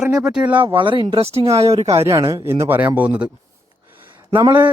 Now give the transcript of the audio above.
പറ്റിയുള്ള വളരെ ഇൻട്രസ്റ്റിംഗ് ആയ ഒരു കാര്യമാണ് ഇന്ന് പറയാൻ പോകുന്നത്. നമ്മൾ